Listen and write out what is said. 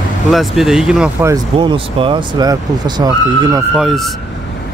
Xullas, bu yerda 20% bonus bor. Sizlar pul tashlagan vaqtda 20%.